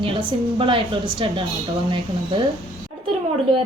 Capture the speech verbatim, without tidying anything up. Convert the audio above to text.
Simple ആയിട്ടുള്ള ഒരു സ്റ്റഡാണ് കേട്ടോ വന്നേക്കുന്നത്. അടുത്തൊരു മോഡൽ.